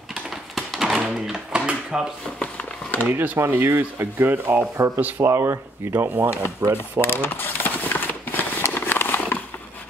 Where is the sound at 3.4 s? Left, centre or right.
Right.